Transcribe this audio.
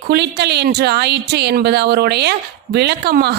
குளித்தல் என்று ஆயிற்று என்பது அவருடைய விளக்கமாக.